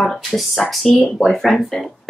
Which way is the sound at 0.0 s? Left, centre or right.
Centre.